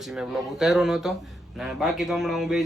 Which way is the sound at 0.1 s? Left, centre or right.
Centre.